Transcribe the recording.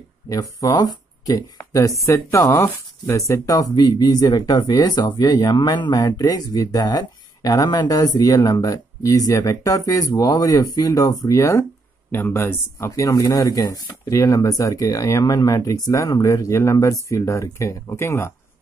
F of k. The set of V, V is a vector space of a mn matrix with their element as real number, is a vector space over a field of real numbers. அப்பயே நம்மளுக்கு என்ன இருக்கு? Real நம்பர்ஸா இருக்கு. MN மேட்ரிக்ஸ்ல நம்மளுக்கு real numbers ஃபீல்டா இருக்கு. ஓகேங்களா?